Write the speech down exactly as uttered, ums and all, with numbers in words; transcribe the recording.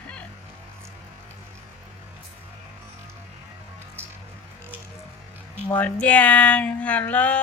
หมดยังฮัลโหล